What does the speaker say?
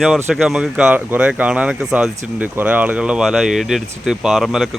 കഴിഞ്ഞ വർഷമൊക്കെ നമുക്ക് കുറേ കാണാനൊക്കെ സാധിച്ചിട്ടുണ്ട്. കുറേ ആളുകളുടെ വല ഏടി അടിച്ചിട്ട് പാറമലൊക്കെ.